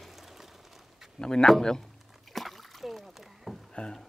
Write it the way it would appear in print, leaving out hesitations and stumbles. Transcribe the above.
Nó bị nặng phải không? Kê vào cái đá. À.